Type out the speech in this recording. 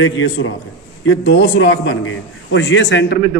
एक ये सुराख है, ये दो सुराख बन गए हैं और ये सेंटर में।